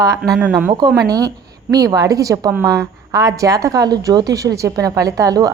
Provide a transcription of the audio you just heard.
నన్ను నమ్ముకోమని మీ వాడికి చెప్పమ్మా. ఆ జాతకాలు జ్యోతిషులు చెప్పిన ఫలితాలు.